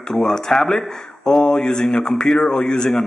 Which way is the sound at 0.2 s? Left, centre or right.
Left.